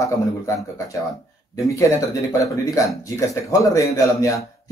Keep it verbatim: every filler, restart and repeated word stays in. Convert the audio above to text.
Akan menimbulkan kekacauan. Demikian yang terjadi pada pendidikan jika stakeholder yang dalamnya.